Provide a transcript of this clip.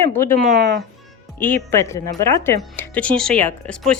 Будемо і петлі набирати. Точніше, як, спосіб.